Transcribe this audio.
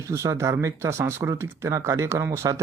વેશભૂષા, ધાર્મિકતા, સાંસ્કૃતિકતાના કાર્યક્રમો સાથે.